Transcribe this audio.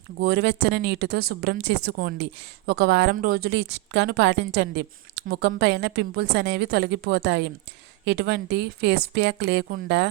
గోరువెచ్చని నీటితో శుభ్రం చేసుకోండి. ఒక వారం రోజులు ఈ చిట్కాను పాటించండి. ముఖం పైన పింపుల్స్ అనేవి తొలగిపోతాయి. ఎటువంటి ఫేస్ ప్యాక్ లేకుండా.